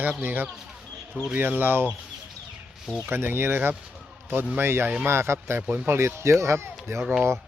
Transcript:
ครับนี่ครับ ทุเรียนเรา ปลูกกันอย่างนี้เลยครับ ต้นไม่ใหญ่มากครับ แต่ผลผลิตเยอะครับ เดี๋ยวรอ